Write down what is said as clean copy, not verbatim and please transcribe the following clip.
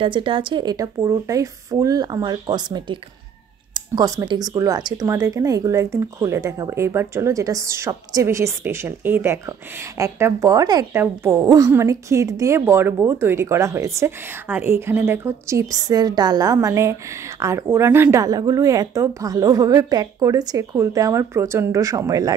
যেটা আছে এটা পুরোটাই ফুল আমার কসমেটিক্সগুলো আছে। তোমাদেরকে না এগুলো একদিন খুলে দেখাবো। এবার চলো যেটা সবচেয়ে বেশি স্পেশাল, এই দেখো একটা বর একটা বউ, মানে ক্ষীর দিয়ে বর বউ তৈরি করা হয়েছে। আর এইখানে দেখো চিপসের ডালা, মানে আর ওরা না ডালাগুলো এত ভালোভাবে প্যাক করেছে, খুলতে আমার প্রচণ্ড সময় লাগে।